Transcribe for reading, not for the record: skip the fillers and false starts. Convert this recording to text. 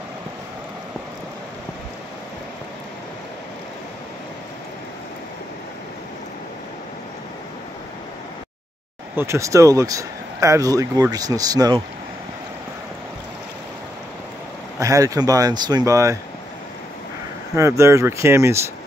Well, Chestoa looks absolutely gorgeous in the snow. I had to come by and swing by. Right up there is where Cammie's